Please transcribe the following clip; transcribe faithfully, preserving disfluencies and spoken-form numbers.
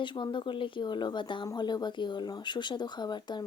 বন্ধ করলে কি হলো বা দাম হলেও বা কি হলো, সুস্বাদু খাবার তো আর।